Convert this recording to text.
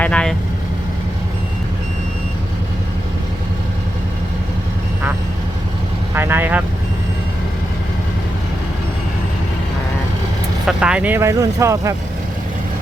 ายใน อ่ะ ภายในครับ สไตล์นี้วัยรุ่นชอบครับ